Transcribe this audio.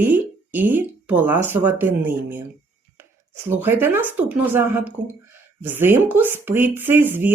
І поласувати ними. Слухайте наступну загадку. Взимку спить цей звір.